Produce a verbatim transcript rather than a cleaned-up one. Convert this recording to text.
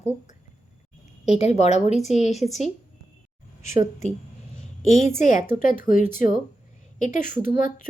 এটাই বরাবরই চেয়ে এসেছি। সত্যি এই যে এতটা ধৈর্য, এটা শুধুমাত্র।